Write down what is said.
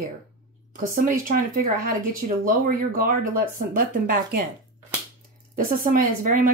Because somebody's trying to figure out how to get you to lower your guard to let them back in. This is somebody that's very much